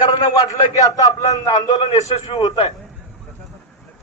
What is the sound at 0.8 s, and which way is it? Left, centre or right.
A man's voice, left.